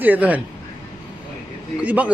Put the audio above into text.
Ya Tuhan. Kau bang.